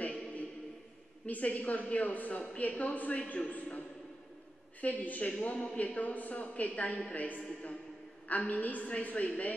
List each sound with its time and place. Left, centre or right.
1.2 s a woman's voice: left
4.8 s a woman's voice: left